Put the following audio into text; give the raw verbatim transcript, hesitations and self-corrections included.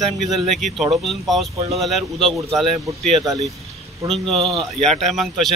Time कितें जाल्लें की थोडो पसून पावस पडलो जाल्यार उदक उरतालें, बुडटी येताली. पुणून ह्या टायमाक तशें.